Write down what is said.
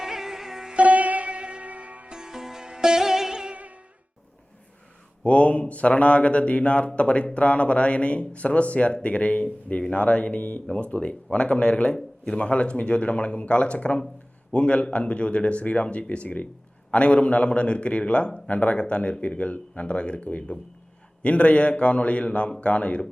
ஓம் சரணாகத தீனார்த்த பரித்ராண பராயணே சர்வஸ்யார்த்திகரே தேவி நாராயணி நமஸ்துதே. வணக்கம் நேயர்களே, இது மகாலட்சுமி ஜோதிடம் வழங்கும் காலச்சக்கரம். உங்கள் அன்பு ஜோதிடர் ஸ்ரீராம்ஜி பேசுகிறேன். அனைவரும் நலமுடன் இருக்கிறீர்களா? நன்றாகத்தான் இருப்பீர்கள், நன்றாக இருக்க வேண்டும். இன்றைய காணொளியில் நாம் காண